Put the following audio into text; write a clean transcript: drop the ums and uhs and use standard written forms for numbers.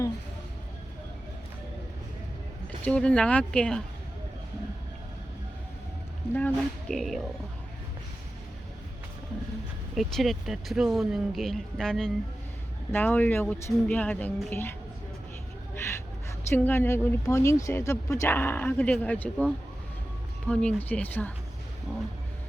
그쪽으로 나갈게요. 나갈게요. 외출했다 들어오는 길, 나는 나오려고 준비하던 길. 중간에 우리 버닝스에서 보자 그래가지고 버닝스에서.